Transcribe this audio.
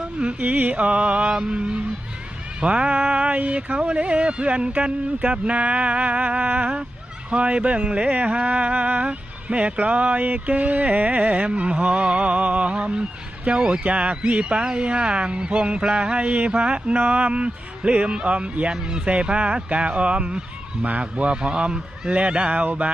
มอีออม ควายเขาเลเพื่อนกันกับนา คอยเบิ่งเลหา แม่กลอยแก้มหอม เจ้าจากพี่ไปห่างพงไพรพระนอม ลืมออมเอียนใส่ผ้ากาออมหมากบัวพร้อมและดาวบา